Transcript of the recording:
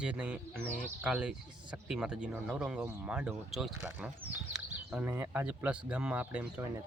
જે નહીં અને કાલે શક્તિ માતાજીનો નવરંગો માંડવો 24 કલાકનો. અને આજે પ્લસ ગામમાં આપણે એમ કહેવાય ને.